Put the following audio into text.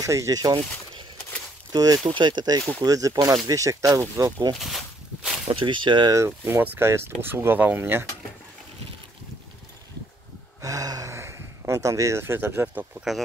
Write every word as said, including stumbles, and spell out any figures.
sześćdziesiąt, który tucze tej kukurydzy ponad dwieście hektarów w roku. Oczywiście młocka jest usługowa u mnie. On tam wyjedzie za drzew, to pokażę.